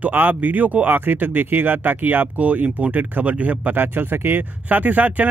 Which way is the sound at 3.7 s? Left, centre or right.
Right.